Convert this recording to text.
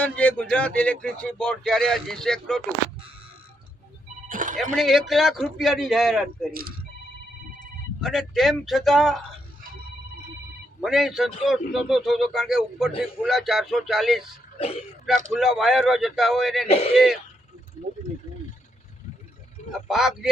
જે Gujarat electricity board, ત્યારે આ જીસેક નહોતું, એમણે 1 લાખ રૂપિયાની જાહેરાત કરી અને તેમ છતાં મને સંતોષ નહોતો થતો, કારણ કે ઉપરથી ખુલ્લા 440 ખુલ્લા વાયરો જતા હોય અને નીચે આ પાક જે.